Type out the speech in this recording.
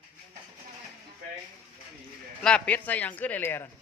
ลาบเป็ดใส่หยังคือได้แลนั่น